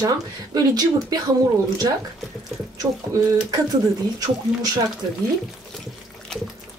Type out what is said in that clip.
Böyle cıvık bir hamur olacak. Çok katı da değil, çok yumuşak da değil.